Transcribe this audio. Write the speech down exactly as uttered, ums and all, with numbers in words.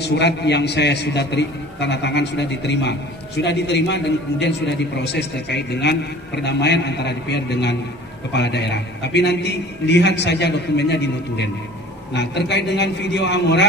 Surat yang saya sudah teri, tanda tangan sudah diterima, sudah diterima dan kemudian sudah diproses terkait dengan perdamaian antara D P R dengan kepala daerah. Tapi nanti lihat saja dokumennya di notulen. Nah, terkait dengan video Amora.